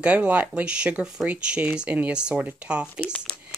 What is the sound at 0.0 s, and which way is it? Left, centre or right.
Speech, centre.